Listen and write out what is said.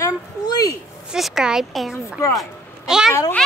And please subscribe and like. And